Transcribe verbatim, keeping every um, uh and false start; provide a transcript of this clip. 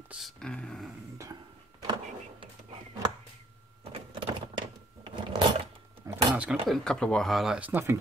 And then I was going to put in a couple of white highlights, nothing.